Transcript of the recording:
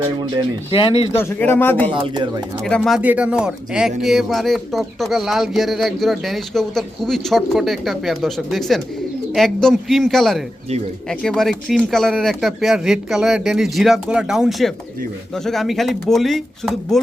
Diamond Danish. Danish দর্শক, এটা মাদি। লাল গিয়ার ভাই, হ্যাঁ। এটা মাদি, এটা নর। একেবারে টকটকা লাল গিয়ারের এক জোড়া ড্যানিশ কবুতর, খুবই ছটফটে একটা পেয়ার দর্শক, দেখছেন একদম ক্রিম কালারের। জি ভাই। একেবারে ক্রিম কালারের একটা পেয়ার, রেড কালারের ড্যানিশ, জিরাফ গলা, ডাউন শেপ। জি ভাই। দর্শক আমি খালি বলি, শুধু।